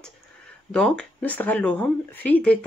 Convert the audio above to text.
Donc نستغلوهم في des.